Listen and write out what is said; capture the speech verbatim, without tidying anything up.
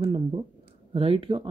Number, write your.